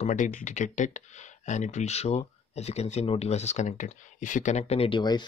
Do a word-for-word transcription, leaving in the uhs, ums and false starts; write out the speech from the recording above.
automatically detect it and it will show, as you can see, no devices connected. If you connect any device,